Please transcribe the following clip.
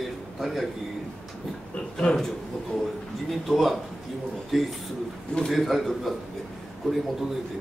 谷垣幹事長のもと自民党案というものを提出する要請されておりますので、これに基づいて。